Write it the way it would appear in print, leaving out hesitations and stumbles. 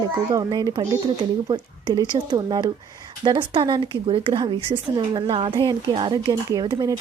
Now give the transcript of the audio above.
ఎక్కువగా ఉన్నాయని పండితులు తెలియచేస్తూ ఉన్నారు. ధనస్థానానికి గురుగ్రహం వీక్షిస్తున్నందువలన ఆదాయానికి, ఆరోగ్యానికి ఏ విధమైన